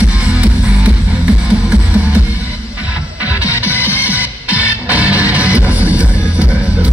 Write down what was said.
Lass mich deine Tränen.